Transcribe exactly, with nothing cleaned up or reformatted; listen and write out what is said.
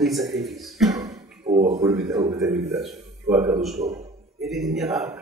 Des sacrifices pour, pour le Beth Amikdash, pour Akadosh Baruch. Il y avait des miracles.